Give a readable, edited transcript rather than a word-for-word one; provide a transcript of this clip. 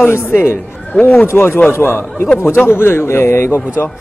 세일. 오, 좋아, 좋아, 좋아. 이거 보죠? 이거 보자, 이거 보자. 예, 이거 보죠.